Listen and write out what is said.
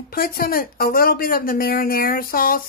Put a little bit of the marinara sauce.